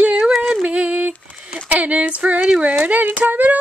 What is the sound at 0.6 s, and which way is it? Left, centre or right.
Speech, right.